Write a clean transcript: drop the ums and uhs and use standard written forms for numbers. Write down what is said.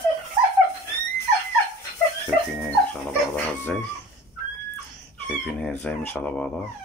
شايفين هي مش على بعضها إزاي؟ شايفين هي إزاي مش على بعضها؟